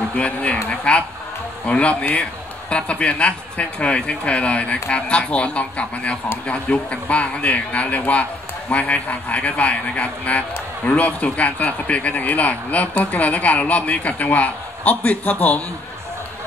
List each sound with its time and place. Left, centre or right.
0.1 s speech: left